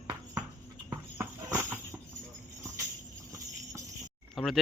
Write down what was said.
આપણે.